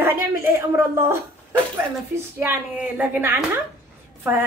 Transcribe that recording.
هنعمل إيه، أمر الله. ما فيش يعني لا غنى عنها.